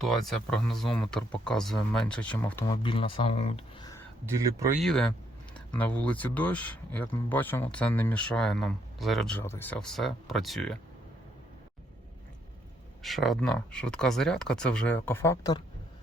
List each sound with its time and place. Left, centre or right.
0.0 s speech: centre
2.8 s speech: left
4.8 s speech: centre
13.0 s speech: centre